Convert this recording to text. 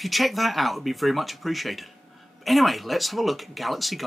If you check that out, it'd be very much appreciated. But anyway, let's have a look at Galaxy